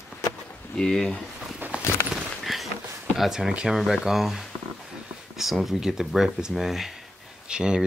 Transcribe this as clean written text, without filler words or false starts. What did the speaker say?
Yeah. I turn the camera back on as soon as we get the breakfast, man. She ain't really.